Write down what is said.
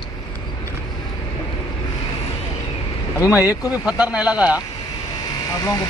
अभी मैं एक को भी पत्थर नहीं लगाया, आप लोगों को।